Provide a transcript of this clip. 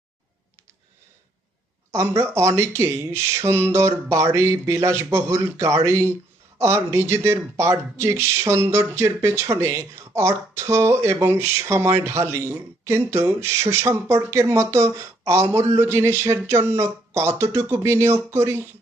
আমরা অনেকেই সুন্দর বাড়ি, বিলাসবহুল গাড়ি আর নিজেদের বাহ্যিক সৌন্দর্যের পেছনে অর্থ এবং সময় ঢালি, কিন্তু সুসম্পর্কের মতো অমূল্য জিনিসের জন্য কতটুকু বিনিয়োগ করি?